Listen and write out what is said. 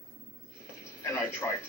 And I tried.